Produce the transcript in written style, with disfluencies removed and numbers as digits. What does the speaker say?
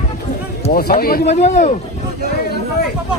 Maju, maju, maju, maju.